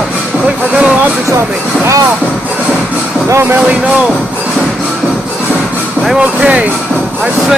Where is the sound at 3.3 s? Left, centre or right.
Right.